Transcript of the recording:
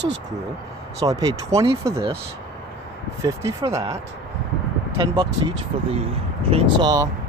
This is cool. So I paid 20 for this, 50 for that, 10 bucks each for the chainsaw.